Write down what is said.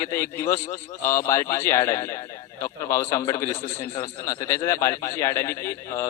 घेता एक दिवस बार्टीची ॲड आली. Doctor Babasaheb Ambedkar research centre असतं ना, तर त्याच्या त्या बार्टीची ॲड आली की.